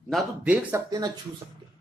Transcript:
ना तो देख सकते ना छू सकते।